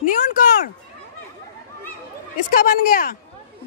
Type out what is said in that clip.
न्यून कोण इसका बन गया।